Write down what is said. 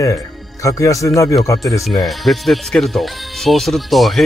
格安でナビを買ってですね、別でつけると。そうすると、平